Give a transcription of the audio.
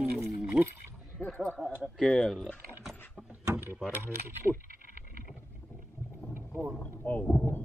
Gel. Udah parah itu. Oh.